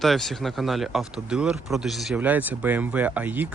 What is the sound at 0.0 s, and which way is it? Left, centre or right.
Speech, centre.